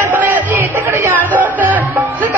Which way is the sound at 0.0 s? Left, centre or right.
Right.